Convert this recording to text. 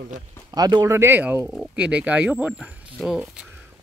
Ado already eh. Oh, okay day kayo pod. So.